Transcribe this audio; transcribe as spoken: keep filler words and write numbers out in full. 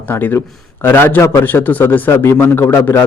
ಮಾತನಾಡಿದರು. ರಾಜ್ಯ ಪರಿಷತ್ತು ಸದಸ್ಯ ಭೀಮನಗೌಡ.